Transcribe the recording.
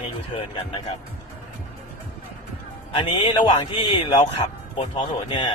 ยูเทิร์นกันนะครับ อันนี้ระหว่างที่เราขับบนท้องถนนเนี่ย